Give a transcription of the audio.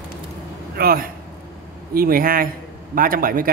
Rồi, i12 370k.